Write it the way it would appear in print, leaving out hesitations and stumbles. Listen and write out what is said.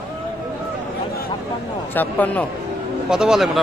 56। কত বলে মোটামুটি?